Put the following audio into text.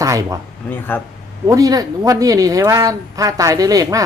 ตายบ่ นี่ครับ โอ้ นี่นะ งวดนี้นี่เห็นว่าพระตายได้เลขมา